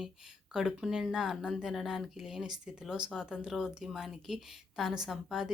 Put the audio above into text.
కడుపు నిండా అన్నం తినడానికి లేని స్థితిలో స్వాతంత్రోద్యమానికి తాను సంపాదించిన.